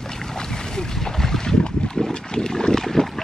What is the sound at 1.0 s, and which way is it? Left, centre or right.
Boat, centre.